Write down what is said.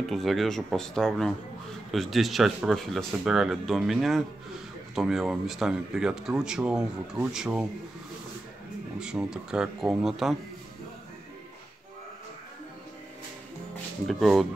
Зарежу, поставлю. То есть здесь часть профиля собирали до меня. Потом я его местами переоткручивал, выкручивал. В общем, вот такая комната. Такой вот.